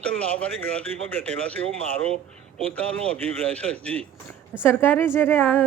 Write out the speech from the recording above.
લાવવાની ગણતરીમાં બેઠેલા છે, એવો મારો પોતાનો અભિપ્રાય છે. જી. સરકારે જ્યારે આ